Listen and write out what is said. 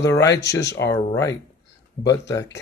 The righteous are right, but the